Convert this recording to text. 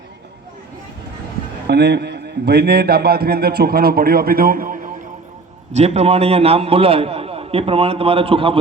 અને ભાઈને ડાબા હાથની અંદર ચોખાનો પડિયો આપી દો. જે પ્રમાણે અહીંયા નામ બોલાય એ પ્રમાણે તમારા ચોખા.